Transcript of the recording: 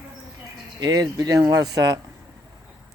Eğer bilen varsa.